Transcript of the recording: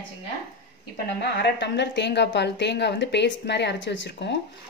இப்போ நம்ம அரை டம்ளர் தேங்காய் பால், தேங்காய் வந்து பேஸ்ட் மாதிரி அரைச்சி வச்சுருக்கோம்.